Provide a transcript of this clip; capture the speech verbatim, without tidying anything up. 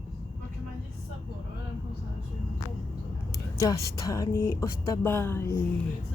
Vad kan man gissa på då? Är den från så här tjugohundratolv typ? จากสถานีออสตาบาย